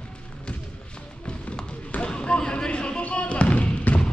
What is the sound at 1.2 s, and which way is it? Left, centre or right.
Music, left.